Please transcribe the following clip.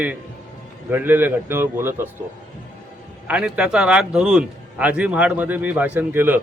घडलेल्या घटनेवर बोलत असतो आणि त्याचा राग धरून आजही महाडमध्ये मी भाषण केलं.